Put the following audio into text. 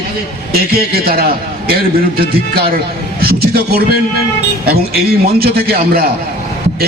একে একে তারা এর বিরুদ্ধে ধিক্কার সূচিত করবেন এবং এই মঞ্চ থেকে আমরা।